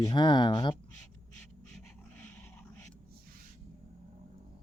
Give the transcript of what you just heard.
5นะครับ